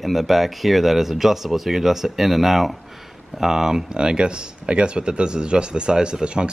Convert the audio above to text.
In the back here that is adjustable, so you can adjust it in and out. And I guess what that does is adjust the size of the chunks.